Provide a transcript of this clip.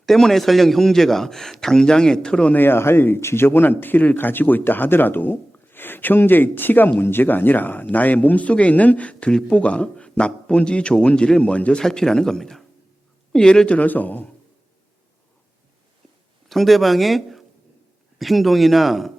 때문에 설령 형제가 당장에 털어내야 할 지저분한 티를 가지고 있다 하더라도 형제의 티가 문제가 아니라 나의 몸속에 있는 들보가 나쁜지 좋은지를 먼저 살피라는 겁니다. 예를 들어서 상대방의 행동이나